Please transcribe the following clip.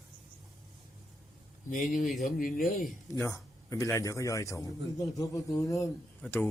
เมนยังไม่ถมดินเลย เนาะไม่เป็นไรเดี๋ยวก็ย่อยถม มันต้องทุบประตูโน้น ประตู